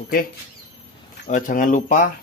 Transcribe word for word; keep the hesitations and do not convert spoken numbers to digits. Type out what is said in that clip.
Oke, eh, jangan lupa.